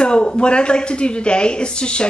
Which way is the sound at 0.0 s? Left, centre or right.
Left.